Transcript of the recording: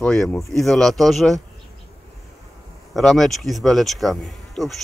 Swojemu w izolatorze. Rameczki z beleczkami. Tu